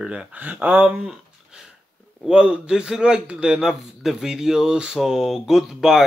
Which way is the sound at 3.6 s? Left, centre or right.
Centre.